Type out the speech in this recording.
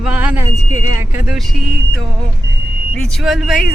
আজকে একাদশী, তো ritual wise.